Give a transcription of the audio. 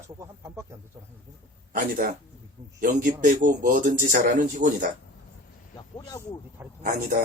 저거 한 반밖에 안 됐잖아. 한 이 정도? 아니다. 연기 빼고 뭐든지 잘하는 희곤이다. 야, 꼬리하고 이 다리 아니다.